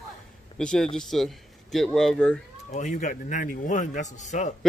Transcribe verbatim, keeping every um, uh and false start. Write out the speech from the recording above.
This here just to get whatever. Oh, you got the ninety-one. That's what's up.